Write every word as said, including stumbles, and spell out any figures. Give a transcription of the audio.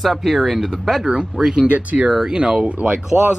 Up here into the bedroom where you can get to your, you know, like closet.